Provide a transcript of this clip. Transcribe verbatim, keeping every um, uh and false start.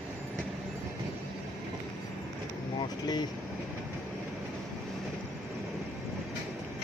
Mostly.